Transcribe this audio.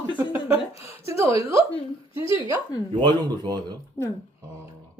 맛있는데? 진짜 맛있어? 응. 진심이야? 응. 요아정도 좋아하세요? 네. 아.